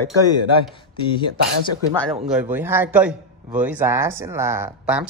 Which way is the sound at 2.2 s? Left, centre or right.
Centre.